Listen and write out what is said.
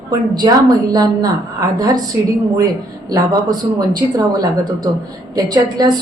पण ज्या महिलांना आधार सीडिंगमुळे लाभापासून वंचित राहावं लागत होतं, त्याच्यातल्या.